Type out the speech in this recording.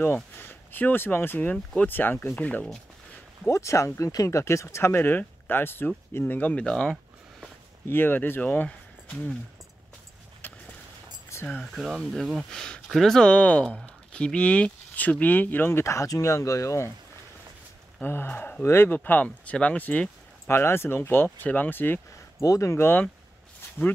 COC 방식은 꽃이 안 끊긴다고. 꽃이 안 끊기니까 계속 참외를 딸 수 있는 겁니다. 이해가 되죠? 자, 그럼 되고. 그래서 기비, 추비 이런 게 다 중요한 거예요. 웨이브 팜 제 방식, 밸런스 농법 제 방식, 모든 건.